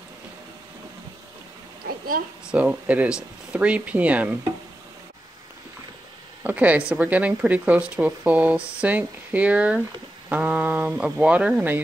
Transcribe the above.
So it is 3 p.m. Okay, so we're getting pretty close to a full sink here of water, and I